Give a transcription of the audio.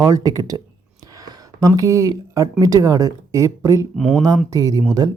Hall ticket. നമുക്ക് ഈ admit card April 3-ാം തീയതി മുതൽ.